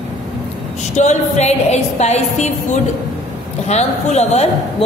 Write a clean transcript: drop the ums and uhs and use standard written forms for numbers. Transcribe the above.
Stir fried and spicy food harmful our.